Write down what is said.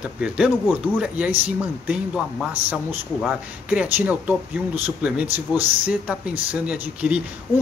Perdendo gordura e aí sim mantendo a massa muscular. Creatina é o top 1 dos suplementos. Se você está pensando em adquirir um